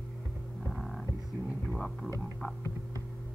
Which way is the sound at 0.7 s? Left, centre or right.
Centre.